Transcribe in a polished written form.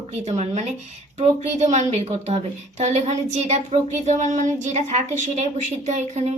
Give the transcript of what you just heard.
প্রকৃত মান মানে প্রকৃত মান বের করতে হবে। তাহলে এখানে যেটা প্রকৃত মান মানে যেটা থাকে সেটাই বসিয়ে দিতে হয়। এখানে।